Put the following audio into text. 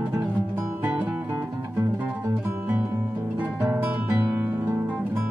(no speech)